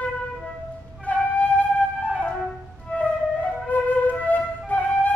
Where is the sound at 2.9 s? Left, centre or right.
Left.